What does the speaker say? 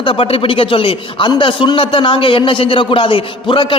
பற்றி பிடிக்க சொல்லி அந்த சுன்னத்தை நாங்க என்ன செஞ்சிடக்கூடாது, புறக்க.